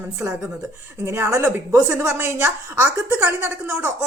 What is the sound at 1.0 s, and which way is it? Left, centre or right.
Speech, right.